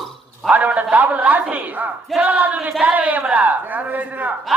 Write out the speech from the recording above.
అటువంటి జాబులు రాసి జిల్లరాజులకి చేరవేయమరా. చేరవేసిన.